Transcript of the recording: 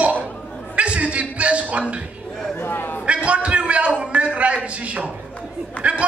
This is the best country. A country where we make right decision. A